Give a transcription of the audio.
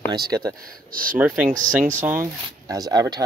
Nice to get the Smurfing Singsong as advertised.